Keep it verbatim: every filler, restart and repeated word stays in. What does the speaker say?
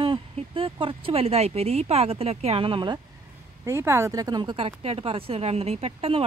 ഇത് കുറച്ച് വലുതായിപ്പോയി. ഇത് ഈ പാകത്തിലൊക്കെയാണ് നമ്മൾ ഈ പാകത്തിലൊക്കെ നമുക്ക് കറക്റ്റായിട്ട് പറിച്ച് നടാണെന്നുണ്ടെങ്കിൽ പെട്ടെന്ന്.